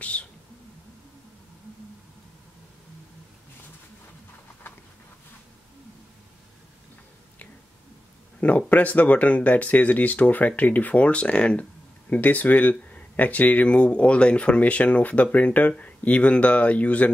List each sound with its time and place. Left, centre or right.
0.0 s speech: left
8.4 s speech: left